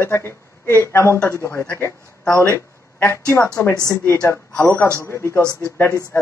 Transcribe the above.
থাকে, এমনটা যদি হয়ে থাকে, তাহলে একটি মাত্র মেডিসিন দিয়ে এটার ভালো কাজ হবে, because that is.